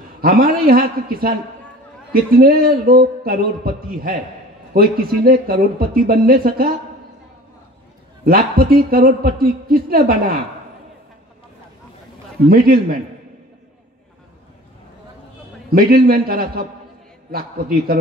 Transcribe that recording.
हमारे यहाँ के किसान कितने लोग करोड़पति है? कोई किसी ने करोड़पति बनने सका? लाखपति करोड़पति किसने बना? Middleman. Middleman তারা সব লাখপতি।